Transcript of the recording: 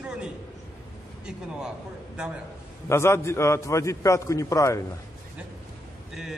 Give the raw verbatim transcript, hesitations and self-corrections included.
ろに行くのはこれダメなんです。 Назад отводить пятку неправильно. ね。え。